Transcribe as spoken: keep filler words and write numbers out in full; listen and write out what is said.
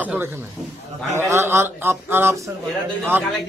আপনার এখানে আর আর আর আর আপ-